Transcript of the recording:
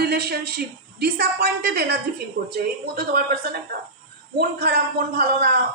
Relationship, disappointed energy feel করছে। এই মুহূর্তে তোমার পার্সন একটা মন খারাপ, মন ভালো না।